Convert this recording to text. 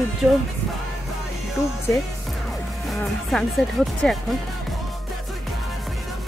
সূর্য ডুবছে, sunset হচ্ছে এখন।